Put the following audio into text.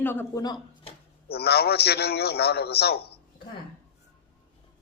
เนาะค่ะปู่เนาะ หนาวมาเที่ยหนึ่งอยู่ หนาวแล้วก็เซา ค่ะ